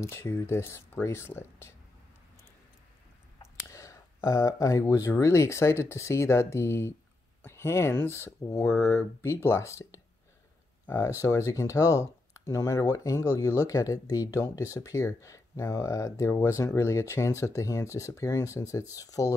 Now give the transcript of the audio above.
To this bracelet. I was really excited to see that the hands were beadblasted. So as you can tell, no matter what angle you look at it, they don't disappear. Now, there wasn't really a chance of the hands disappearing since it's full